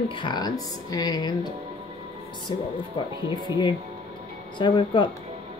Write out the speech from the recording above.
Cards and see what we've got here for you. So we've got